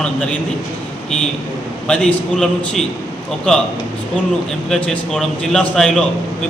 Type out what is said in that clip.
జరిగింది. ఈ 10 స్కూళ్ళ నుంచి ఒక స్కూల్ను ఎంపిక చేసుకోవడం జిల్లా స్థాయిలో.